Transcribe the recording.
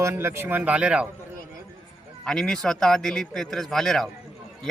लक्ष्मण भालेराव आणि मी स्वतः दिलीप पेत्रस भालेराव.